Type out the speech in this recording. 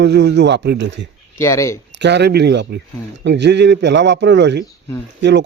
હજુ સુધી વાપર્યું જ નથી. ક્યારે? ક્યારે બી નહીં વાપર્યું. અને જેને પહેલાં વાપરેલો છે એ લોકો.